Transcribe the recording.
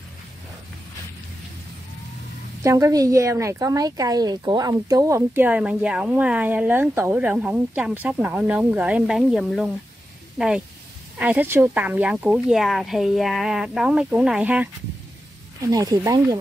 Trong cái video này có mấy cây của ông chú ông chơi mà giờ ông lớn tuổi rồi ông không chăm sóc nổi nữa, ông gửi em bán giùm luôn. Đây, ai thích sưu tầm dạng củ già thì đón mấy củ này ha. Cái này thì bán giùm.